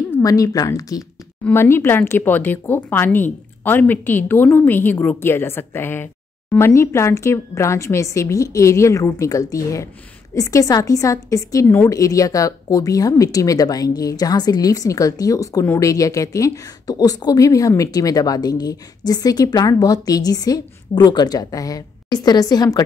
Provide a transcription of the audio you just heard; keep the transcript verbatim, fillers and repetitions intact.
Money plant की। Money plant के पौधे को पानी और मिट्टी दोनों में ही ग्रो किया जा सकता है। मनी प्लांट के ब्रांच में से भी एरियल रूट निकलती है। इसके साथ ही साथ इसके नोड एरिया का को भी हम मिट्टी में दबाएंगे। जहाँ से लीव्स निकलती है उसको नोड एरिया कहते हैं, तो उसको भी, भी हम मिट्टी में दबा देंगे, जिससे कि प्लांट बहुत तेज़ी से ग्रो कर जाता है। इस तरह से हम।